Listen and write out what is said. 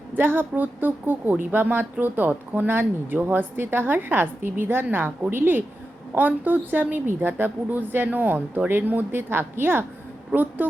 যাহা প্রত্যক্ষ করিবা মাত্র তৎক্ষণাৎ নিজ হস্তে তাহার শাস্তি বিধান না করিলে অন্তর্যামী বিধাতা পুরুষ যেন অন্তরের মধ্যে থাকিয়া প্রত্যক্ষ।